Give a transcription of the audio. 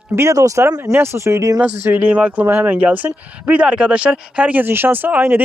Bir de dostlarım, nasıl söyleyeyim, nasıl söyleyeyim, aklıma hemen gelsin. Bir de arkadaşlar, herkesin şansı aynı değil.